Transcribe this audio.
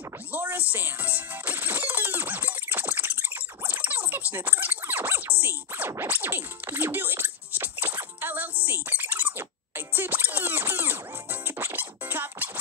Laura Sams. C. Inc. U. LLC. I T. Cop.